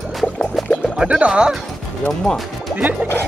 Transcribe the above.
அடடா. எம்மா.